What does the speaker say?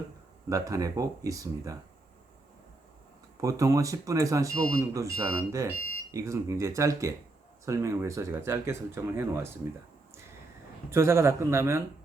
나타내고 있습니다. 보통은 10분에서 한 15분 정도 주사하는데 이것은 굉장히 짧게 설명을 위해서 제가 짧게 설정을 해 놓았습니다. 조사가 다 끝나면